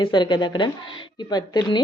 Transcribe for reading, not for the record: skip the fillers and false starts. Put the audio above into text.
చేశారు కదా అక్కడ ఈ పత్తిరిని.